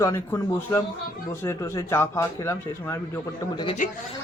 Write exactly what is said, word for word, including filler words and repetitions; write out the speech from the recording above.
অনেকক্ষণ বসলাম, বসে টসে চা ফা খেলাম, সেই সময় ভিডিও করতে ভুলে গেছি।